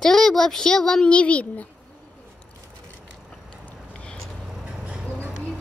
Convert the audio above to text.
Которые вообще вам не видно.